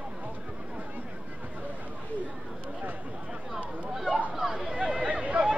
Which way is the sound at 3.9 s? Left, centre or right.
Centre.